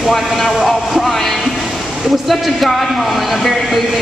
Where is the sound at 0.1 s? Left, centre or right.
Centre.